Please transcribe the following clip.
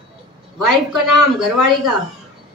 Wife का नाम, घरवाली का?